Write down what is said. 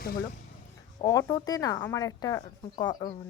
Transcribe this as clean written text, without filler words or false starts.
হলো। অটোতে না আমার একটা।